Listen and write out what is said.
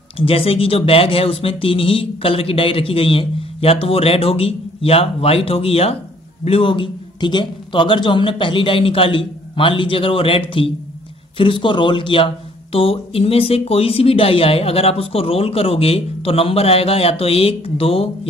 जैसे कि जो बैग है उसमें तीन ही कलर की डाई रखी गई है, या तो वो रेड होगी या वाइट होगी या ब्लू होगी, ठीक है। तो अगर जो हमने पहली डाई निकाली, मान लीजिए अगर वो रेड थी, फिर उसको रोल किया, तो इनमें से कोई सी भी डाई आए, अगर आप उसको रोल करोगे तो नंबर आएगा या तो 1, 2।